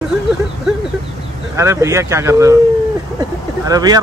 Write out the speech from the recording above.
अरे भैया क्या कर रहे हो? अरे भैया।